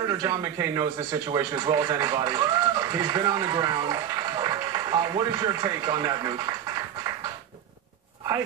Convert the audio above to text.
Senator John McCain knows the situation as well as anybody. He's been on the ground. What is your take on that, Newt? I